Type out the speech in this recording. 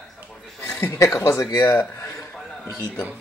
Mira cómo se queda, hijito.